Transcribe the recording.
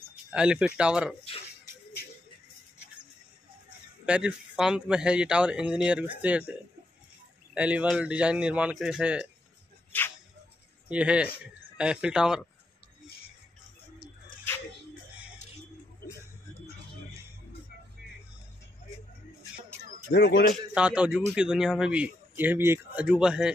Elephant tower Paris प्रांत में है। ये टावर इंजीनियर गुस्तेव एलिवल डिजाइन निर्माण के है। ये है एफिल टावर। सात अजूबों की दुनिया में भी यह भी एक अजूबा है।